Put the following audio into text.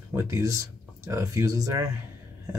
With these fuses there. And